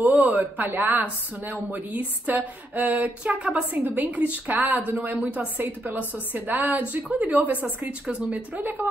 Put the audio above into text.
Palhaço, né, humorista, que acaba sendo bem criticado, não é muito aceito pela sociedade. E quando ele ouve essas críticas no metrô, ele acaba